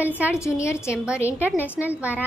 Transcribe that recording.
Valsad junior chamber international દ્વારા.